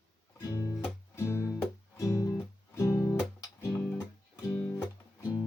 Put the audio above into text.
(no speech)